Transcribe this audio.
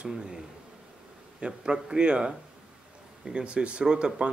Yeah, Prakriya, you can say Srotapanna.